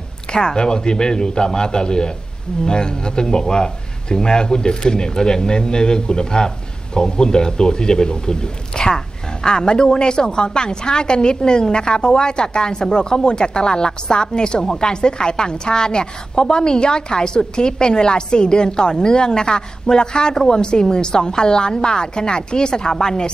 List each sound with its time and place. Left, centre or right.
0.3 s speech: left